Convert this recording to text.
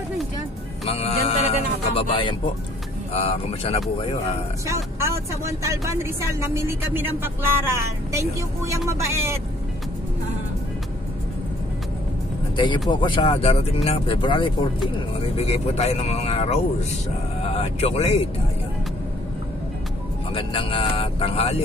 Nandyan. Mga Diyan talaga nakatambay. Kababayan po. Kamusta na po kayo? Shout out sa Montalban, Rizal. Namili kami ng Baclaran. Thank you, Kuyang Mabait. Antayin niyo po ako sa darating na February 14. Mamibigay po tayo ng mga rose, chocolate. Ayun. Magandang tanghali.